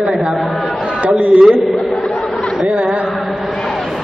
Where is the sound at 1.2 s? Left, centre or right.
Right.